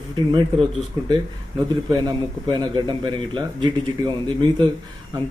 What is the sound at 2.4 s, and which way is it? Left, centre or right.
A man's voice, centre.